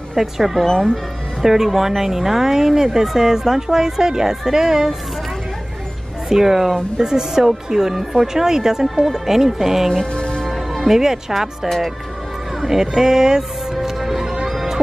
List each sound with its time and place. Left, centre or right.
0.1 s speech: centre
6.2 s speech: centre
10.1 s music: left
10.4 s music: centre
10.9 s speech: centre
13.7 s music: centre